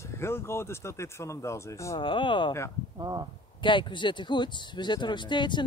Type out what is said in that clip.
Heel groot is dat dit van een das is. Oh. Ja. Oh. Kijk, we zitten goed. We zitten nog steeds in.